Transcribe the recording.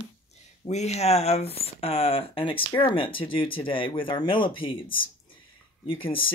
We have an experiment to do today with our millipedes. You can see.